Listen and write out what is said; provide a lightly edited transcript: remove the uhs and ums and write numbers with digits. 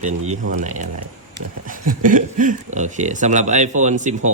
เป็นยี่ห้อไหนอะไรนะฮะ โอเคสำหรับ iPhone 16